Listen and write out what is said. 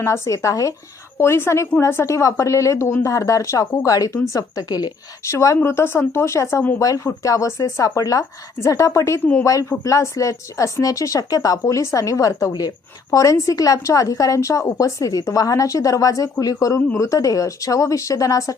येत आहे. पोलिसांनी खुनासाठी वापरलेले दोन धारदार चाकू गाडीतून जप्त केले. शिवाय मृत संतोष याचा मोबाईल फुटक्या अवस्थेत सापडला. झटापटीत मोबाईल फुटला असण्याची शक्यता पोलिसांनी वर्तवली. फॉरेन्सिक लॅबच्या अधिकाऱ्यांच्या उपस्थितीत वाहनाची दरवाजे खुली करून मृतदेह शवविच्छेदनासाठी.